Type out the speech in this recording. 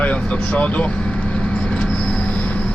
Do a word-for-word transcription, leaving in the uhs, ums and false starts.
Do przodu.